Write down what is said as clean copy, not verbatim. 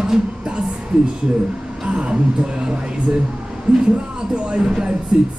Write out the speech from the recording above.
Fantastische Abenteuerreise. Ich rate euch, bleibt sitzen.